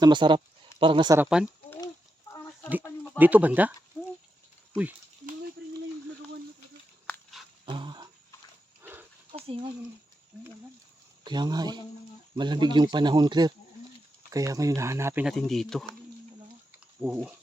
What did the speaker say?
Na masarap. Parang nasarapan. Oo, parang nasarapan yung babae. Dito banda? Oo. Uy. Tinuloy pa rin nila yung ginagawa nila talaga. Ah, Kasi ngayon, umuulan. Kaya nga eh. Walang mga Malamig yung panahon, Claire. Oo. Kaya ngayon hahanapin natin dito. Yung dalawa. Oo.